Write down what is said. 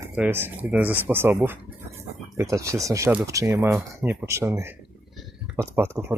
To jest jeden ze sposobów. Pytać się sąsiadów, czy nie mają niepotrzebnych odpadków.